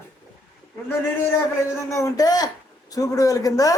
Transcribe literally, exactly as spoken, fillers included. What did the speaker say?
రెండు నిలువు రేఖలు ఈ విధంగా ఉంటే చూపుడు వేలు కింద.